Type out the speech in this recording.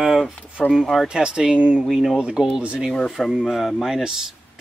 From our testing, we know the gold is anywhere from minus